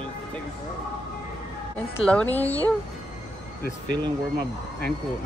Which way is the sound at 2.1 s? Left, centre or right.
Centre.